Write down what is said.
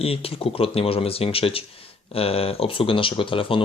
I kilkukrotnie możemy zwiększyć obsługę naszego telefonu.